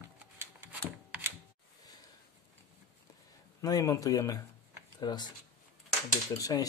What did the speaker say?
No i montujemy teraz obie te części.